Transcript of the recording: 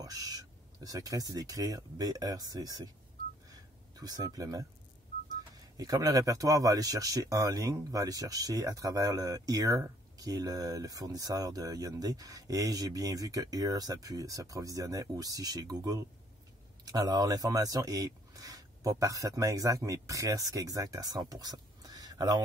Poche. Le secret, c'est d'écrire BRCC, tout simplement. Et comme le répertoire va aller chercher en ligne, va aller chercher à travers le EAR, qui est le fournisseur de Hyundai, et j'ai bien vu que EAR s'approvisionnait aussi chez Google. Alors, l'information est pas parfaitement exacte, mais presque exacte à 100%. Alors,